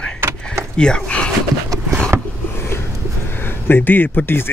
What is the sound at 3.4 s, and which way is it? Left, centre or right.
Speech, left.